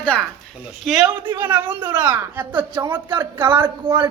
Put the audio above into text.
টাকা। কেউ দিবে না বন্ধুরা, এত চমৎকার কালার কোয়ালিটি।